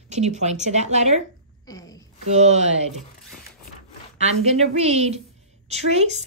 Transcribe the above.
Can you point to that letter? A. Good. I'm going to read. Trace